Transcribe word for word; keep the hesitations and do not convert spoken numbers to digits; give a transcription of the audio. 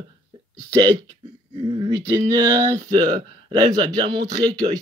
sept, huit et neuf. Là, il nous a bien montré qu'il